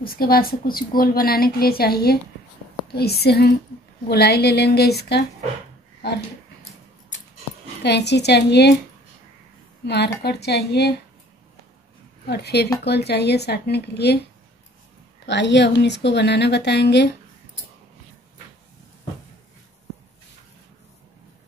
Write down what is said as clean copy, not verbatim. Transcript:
उसके बाद से कुछ गोल बनाने के लिए चाहिए, तो इससे हम गोलाई ले लेंगे इसका। और कैंची चाहिए, मार्कर चाहिए और फेविकॉल चाहिए साटने के लिए। तो आइए अब हम इसको बनाना बताएंगे।